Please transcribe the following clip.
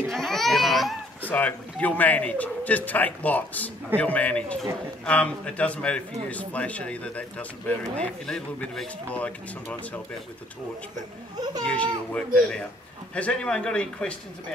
You know, so you'll manage. Just take lots. You'll manage. It doesn't matter if you use flash either. That doesn't matter in there. If you need a little bit of extra light, I can sometimes help out with the torch, but usually you'll work that out. Has anyone got any questions about